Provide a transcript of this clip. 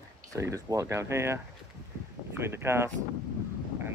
So you just walk down here between the cars and